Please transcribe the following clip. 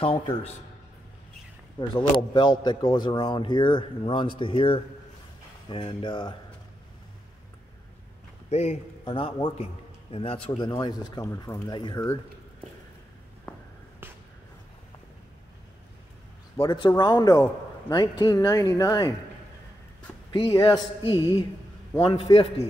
Counters. There's a little belt that goes around here and runs to here, and they are not working, and that's where the noise is coming from that you heard. But it's a Roundo 1999 PSE 150.